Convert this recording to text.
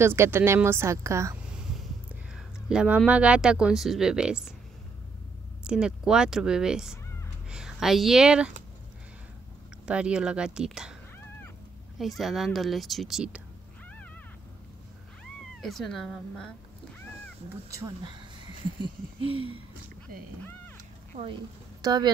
Que tenemos acá. La mamá gata con sus bebés. Tiene 4 bebés. Ayer parió la gatita. Ahí está dándoles chuchito. Es una mamá buchona. Ay, todavía.